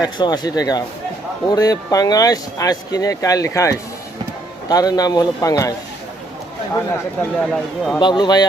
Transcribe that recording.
180 টাকা। ওরে পাঙাশ, আজ কিনে কাল খাইস, তার নাম হলো পাঙাশ। বাবলু ভাই।